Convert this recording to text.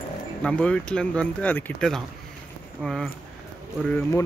நம்ம வீட்டிலேருந்து வந்து அது கிட்ட தான், ஒரு 3.